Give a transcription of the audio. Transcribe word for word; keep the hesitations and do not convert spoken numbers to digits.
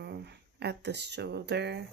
At the shoulder.